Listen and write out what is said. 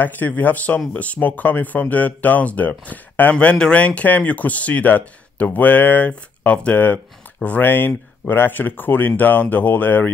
Active. We have some smoke coming from the downs there. And when the rain came, you could see that the wave of the rain were actually cooling down the whole area.